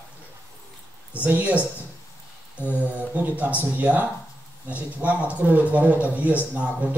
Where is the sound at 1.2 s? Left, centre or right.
Right.